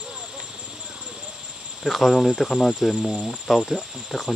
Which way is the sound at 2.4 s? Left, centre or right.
Centre.